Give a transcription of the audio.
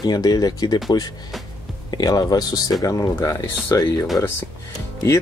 Dele aqui, depois ela vai sossegar no lugar. Isso aí, agora sim. E